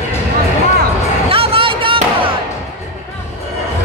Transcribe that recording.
Dawaj, dawaj!